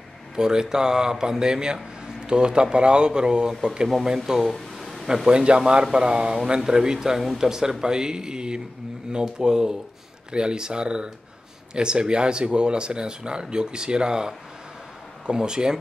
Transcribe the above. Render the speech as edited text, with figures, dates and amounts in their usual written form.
Por esta pandemia todo está parado, pero en cualquier momento me pueden llamar para una entrevista en un tercer país y no puedo realizar ese viaje si juego la Serie Nacional. Yo quisiera, como siempre,